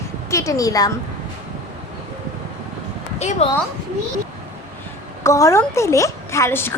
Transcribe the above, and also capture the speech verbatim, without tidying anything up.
কেটে নিলাম এবং গরম তেলে ঢ্যাঁড়স।